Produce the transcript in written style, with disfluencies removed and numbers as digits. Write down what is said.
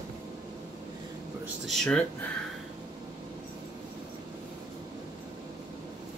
First the shirt.